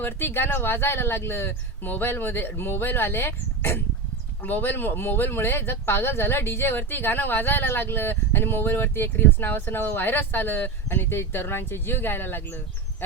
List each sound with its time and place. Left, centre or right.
0.0 s speech: left
13.0 s goose: left